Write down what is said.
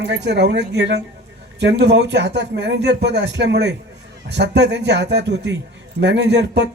सांगायचं राहूनच गेलं. चंदूभाऊच्या हातात मॅनेजर पद असल्यामुळे सत्ता त्यांच्या हातात होती. मॅनेजर पद.